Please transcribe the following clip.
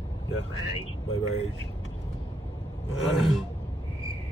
Yeah. Bye. Bye bye.